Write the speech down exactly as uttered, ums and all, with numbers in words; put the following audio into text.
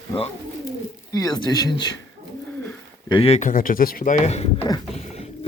No, jest dziesięć. Ja jej kakacze też sprzedaję.